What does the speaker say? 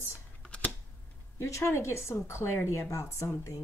You're trying to get some clarity about something.